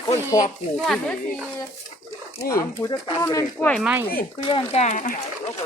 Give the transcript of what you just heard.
คนพอปลูกที่นี่ นี่ บ่แม่นกล้วยไหม คือย้อนจ้า